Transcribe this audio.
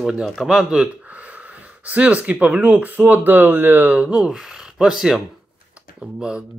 Сегодня командует. Сырский, Павлюк, Содоль, ну, по всем.